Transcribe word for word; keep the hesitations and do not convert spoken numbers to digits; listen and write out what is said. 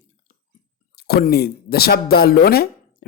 కొన్ని దశాబ్దాల్లోనే.